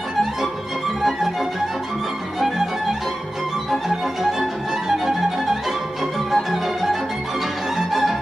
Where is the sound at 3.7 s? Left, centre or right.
Centre.